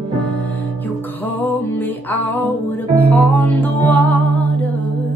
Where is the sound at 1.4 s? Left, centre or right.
Centre.